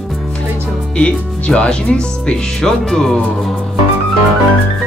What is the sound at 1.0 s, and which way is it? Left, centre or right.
Speech, centre.